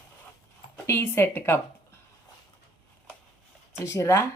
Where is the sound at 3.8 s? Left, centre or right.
Left.